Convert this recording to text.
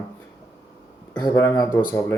ให้พนักงานตรวจสอบ